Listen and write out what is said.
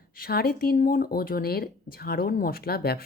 3.5 মণ ওজনের ঝাড়ন মশলা ব্যবসা।